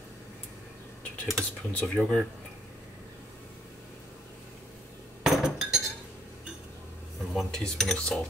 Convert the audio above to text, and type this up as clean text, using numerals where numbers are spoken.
2 tablespoons of yogurt, and 1 teaspoon of salt.